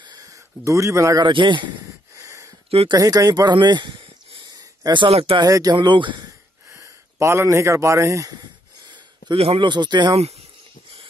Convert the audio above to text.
दूरी बनाकर रखें, क्योंकि कहीं कहीं पर हमें ऐसा लगता है कि हम लोग पालन नहीं कर पा रहे हैं, क्योंकि हम लोग सोचते हैं हम।